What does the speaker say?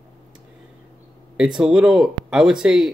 It's a little, I would say